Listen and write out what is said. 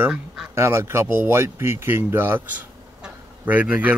And a couple white Peking ducks. Braden again.